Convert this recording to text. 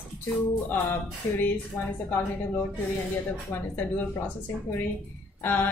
Two theories. One is the cognitive load theory and the other one is the dual processing theory.